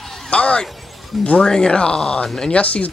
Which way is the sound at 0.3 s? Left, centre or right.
Left.